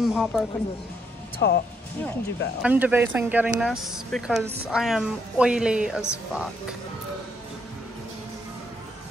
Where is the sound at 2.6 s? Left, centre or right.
Centre.